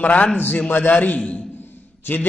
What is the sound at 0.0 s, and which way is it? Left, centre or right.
Speech, left.